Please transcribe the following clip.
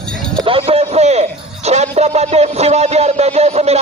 దయచేసి ఛత్రపతి శివాజీ గారు దయచేసి మీరు.